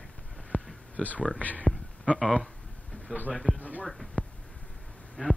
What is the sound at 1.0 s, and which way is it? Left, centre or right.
Speech, left.